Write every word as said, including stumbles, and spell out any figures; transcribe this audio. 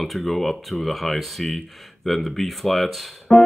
To go up to the high C, then the B flat.